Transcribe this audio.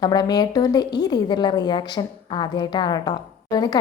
നമ്മുടെ മേട്ടുവിന്റെ ഈ രീതിയിലുള്ള റിയാക്ഷൻ ആദ്യമായിട്ടാണ് കേട്ടോ. മേട്ടുവിന്.